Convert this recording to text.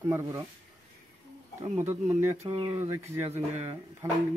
कुमार बर'। मदद मोननायाथ' जायखिजाया जोङो फालांगिनि।